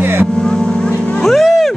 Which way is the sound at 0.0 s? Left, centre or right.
Right.